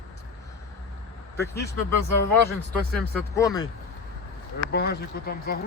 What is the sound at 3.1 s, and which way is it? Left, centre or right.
Speech, centre.